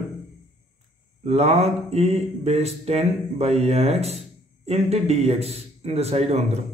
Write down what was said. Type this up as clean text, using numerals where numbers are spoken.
Log e base 10 by x into dx இந்த side வந்துடும்.